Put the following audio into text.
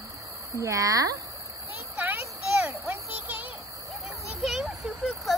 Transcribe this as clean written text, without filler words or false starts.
Yeah? She's kind of scared. When she came super close.